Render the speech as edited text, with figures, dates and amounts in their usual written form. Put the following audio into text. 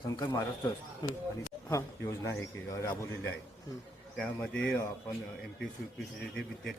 संकल्प महाराष्ट्र आणि योजना हे राबवलेली आहे. त्यामध्ये आपण MPSC UPSCचे जे विद्यार्थी.